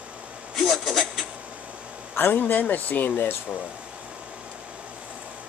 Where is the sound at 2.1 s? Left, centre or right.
Left.